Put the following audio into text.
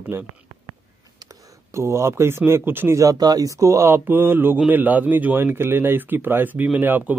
तो आपका इसमें कुछ नहीं जाता। इसको आप लोगों ने लाजमी ज्वाइन कर लेना। इसकी प्राइस भी मैंने आपको।